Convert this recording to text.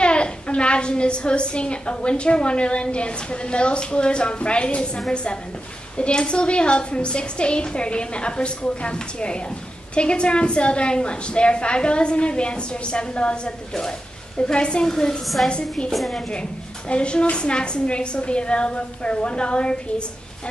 At Imagine is hosting a Winter Wonderland dance for the middle schoolers on Friday, December 7th. The dance will be held from 6 to 8:30 in the upper school cafeteria. Tickets are on sale during lunch. They are $5 in advance or $7 at the door. The price includes a slice of pizza and a drink. Additional snacks and drinks will be available for $1 a piece, and